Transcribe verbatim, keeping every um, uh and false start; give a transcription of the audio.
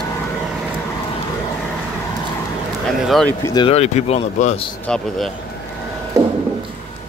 And there's already there's already people on the bus. Top of that.